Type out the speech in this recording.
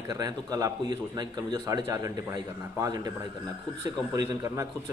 कर रहे हैं तो कल आपको ये सोचना है कि कल मुझे 4.5 घंटे पढ़ाई करना है, 5 घंटे पढ़ाई करना है, खुद से कंपेरिजन करना है, खुद से।